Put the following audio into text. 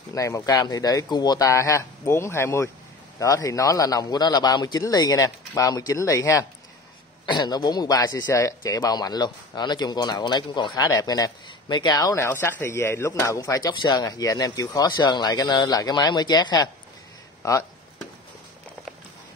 Này màu cam thì để Kubota ha, 420. Đó thì nó là nòng của nó là 39 ly nha nè, 39 ly ha. Nó 43 cc, chạy bao mạnh luôn. Đó, nói chung con nào con đấy cũng còn khá đẹp nha nè. Mấy cái áo này áo sắt thì về lúc nào cũng phải chóc sơn à, về anh em chịu khó sơn lại cái nơi là cái máy mới chát ha. Đó.